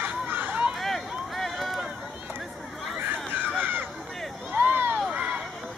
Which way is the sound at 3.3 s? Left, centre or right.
Right.